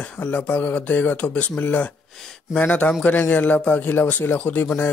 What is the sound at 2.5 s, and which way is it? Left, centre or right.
A man's voice, left.